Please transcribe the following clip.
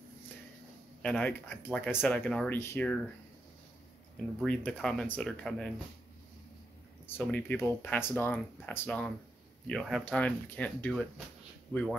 And I like I said, I can already hear and read the comments that are coming. So many people, pass it on, pass it on. You don't have time, you can't do it. We want.